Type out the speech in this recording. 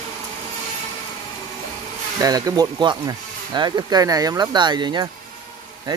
Đây là cái bộn quặng này. Đấy, cái cây này em lắp đài rồi nhá. Đấy,